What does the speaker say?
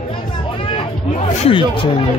Putain.